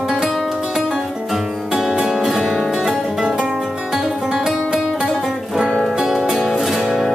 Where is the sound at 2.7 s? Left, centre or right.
Centre.